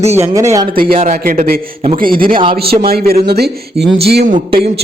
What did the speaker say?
ഇത് എങ്ങനെയാണ് തയ്യാറാക്കേണ്ടത്? നമുക്ക് ഇതിന് ആവശ്യമായി വരുന്നത് ഇഞ്ചിയും മുട്ടയും.